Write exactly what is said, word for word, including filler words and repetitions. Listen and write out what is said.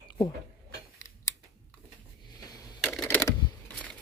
О.